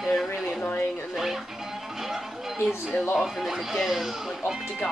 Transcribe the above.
They're really annoying, and there is a lot of them in the game, like Octogast